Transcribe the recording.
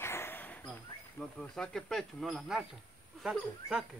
No, pero saque pecho, no las nachas. Saque, saque.